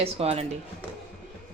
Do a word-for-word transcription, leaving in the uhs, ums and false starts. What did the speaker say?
చేసుకోవాలండి.